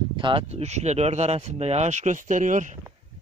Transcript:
Saat 3 ile 4 arasında yağış gösteriyor.